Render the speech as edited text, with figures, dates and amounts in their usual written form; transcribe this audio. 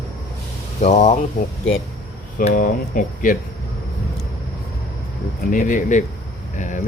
267 267อันนี้เลข